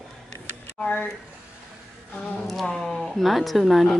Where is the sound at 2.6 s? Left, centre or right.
Centre.